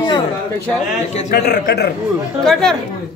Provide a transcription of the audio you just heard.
Cutter cutter. Cutter.